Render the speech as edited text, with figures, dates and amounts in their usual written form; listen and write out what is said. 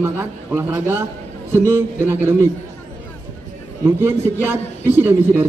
Makan, olahraga, seni, dan akademik. Mungkin sekian visi dan misi dari